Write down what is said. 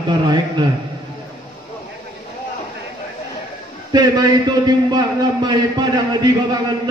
Karaengna. Te mai to tiumba lan mai padang di Babangan.